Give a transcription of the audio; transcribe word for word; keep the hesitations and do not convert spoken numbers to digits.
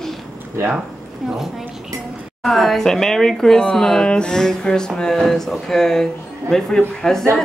Yeah? No? Thank you. Hi. Say Merry Christmas. Oh, Merry Christmas. Okay. Ready for your present?